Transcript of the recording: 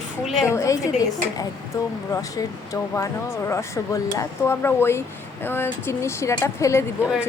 তো এই যে দেখুন একদম রসের ডোবানো রসগোল্লা। তো আমরা ওই চিনি শিরাটা ফেলে দিব।